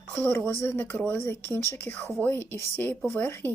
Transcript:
Хлорози, некрози кінчиків хвої і всієї поверхні.